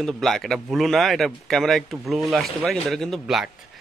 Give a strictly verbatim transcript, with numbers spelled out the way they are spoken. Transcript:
কিন্তু ব্ল্যাক, এটা ব্লু না, এটা ক্যামেরা একটু ব্লু ব্লু আসতে পারে, কিন্তু এটা কিন্তু ব্ল্যাক।